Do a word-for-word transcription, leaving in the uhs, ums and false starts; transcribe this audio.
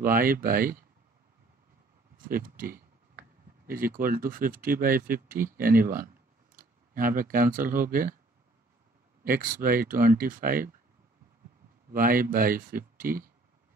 Y by fifty is equal to fifty by fifty यानी one. यहाँ पे cancel हो गया, x by twenty five, y by fifty.